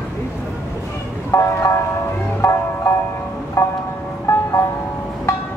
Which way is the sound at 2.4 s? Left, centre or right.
Left.